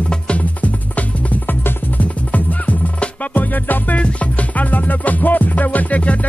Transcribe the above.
Bad boy in the bench, I love the record. They when they get the